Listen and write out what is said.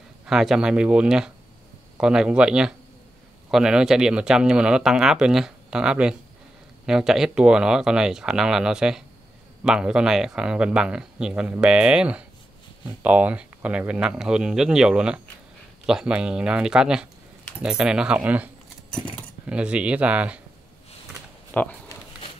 220V nhá. Con này cũng vậy nhá. Con này nó chạy điện 100 nhưng mà nó tăng áp lên nhá, tăng áp lên. Nếu chạy hết tua của nó, con này khả năng là nó sẽ bằng với con này, khả năng gần bằng. Nhìn con này bé mà to này, con này phải nặng hơn rất nhiều luôn á. Rồi mình đang đi cắt nhá. Đây cái này nó hỏng này, nó dỉ hết ra này. Đó.